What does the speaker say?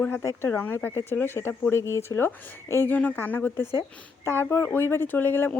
ওর হাতে একটা রঙের প্যাকেট ছিল, সেটা পড়ে গিয়েছিল, এই জন্য কান্না করতেছে। তারপর ওই বাড়ি চলে গেলাম।